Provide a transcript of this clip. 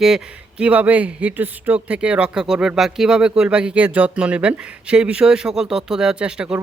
কীভাবে হিটস্ট্রোক থেকে রক্ষা করবেন বা কীভাবে কোয়েল পাখিকে যত্ন নেবেন সেই বিষয়ে সকল তথ্য দেওয়ার চেষ্টা করব।